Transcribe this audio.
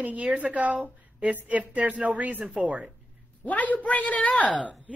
Years ago, if there's no reason for it. Why are you bringing it up?